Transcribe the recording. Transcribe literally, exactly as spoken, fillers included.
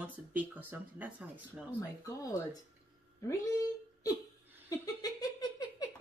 Want to bake or something. That's how it smells. Oh my God. Really?